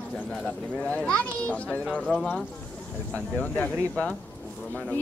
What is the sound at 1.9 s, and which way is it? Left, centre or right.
Speech, centre.